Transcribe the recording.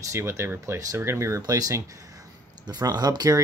See what they replaced. So we're going to be replacing the front hub carrier.